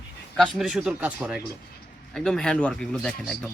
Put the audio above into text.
কাশ্মীরি সুতোর কাজ করা এগুলো, একদম হ্যান্ড ওয়ার্ক এগুলো দেখেন একদম।